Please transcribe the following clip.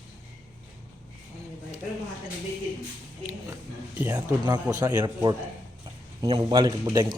Pero mga bitin. Ihatod na ako sa airport. Nya mobalik ko.